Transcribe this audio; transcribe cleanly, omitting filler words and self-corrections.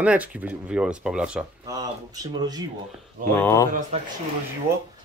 Aneczki wyjąłem z Pawlacza. A, bo przymroziło. No. I to teraz tak przymroziło.